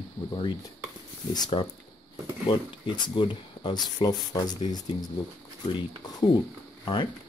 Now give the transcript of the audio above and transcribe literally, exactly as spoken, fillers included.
We don't read this crap, but it's good as fluff, as these things look pretty cool. All right.